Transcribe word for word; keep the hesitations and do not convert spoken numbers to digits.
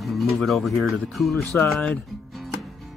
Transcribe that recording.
Move it over here to the cooler side.